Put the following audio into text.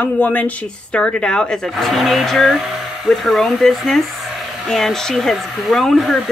Woman. She started out as a teenager with her own business, and she has grown her